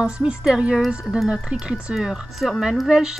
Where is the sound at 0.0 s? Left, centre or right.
Centre.